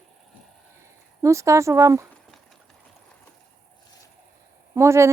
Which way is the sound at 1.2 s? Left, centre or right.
Centre.